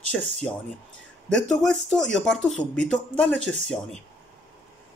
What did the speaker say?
cessioni. Detto questo, io parto subito dalle cessioni.